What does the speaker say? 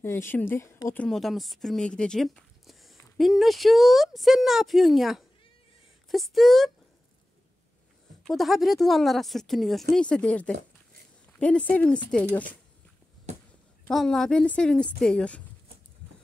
Şimdi oturma odamı süpürmeye gideceğim. Minnoşum sen ne yapıyorsun ya? Fıstığım. O da habire duvarlara sürtünüyor. Neyse derdi. Beni sevin istiyor. Vallahi beni sevin istiyor.